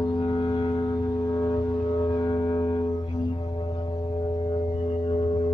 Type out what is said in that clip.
(no speech)